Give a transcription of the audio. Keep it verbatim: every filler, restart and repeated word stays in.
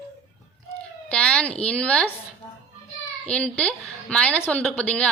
Tan inverse into minus one இருக்கு பார்த்தீங்களா?